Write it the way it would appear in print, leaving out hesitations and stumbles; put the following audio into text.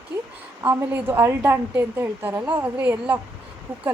ಆಮೇಲೆ ಇದು ಅಲ್ಡಾಂಟೆ ಅಂತ ಹೇಳ್ತಾರಲ್ಲ, ಅಂದರೆ ಎಲ್ಲ.